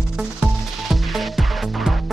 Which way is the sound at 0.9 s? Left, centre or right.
Centre.